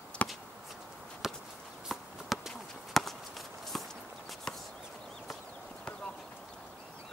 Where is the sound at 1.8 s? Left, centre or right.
Centre.